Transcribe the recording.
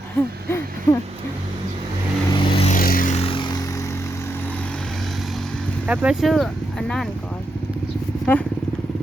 แล้วไปซื้ออันนั่นก่อน